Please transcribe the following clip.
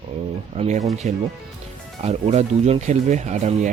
আমি এখন খেলবো, আর ওরা দুজন খেলবে আর আমি।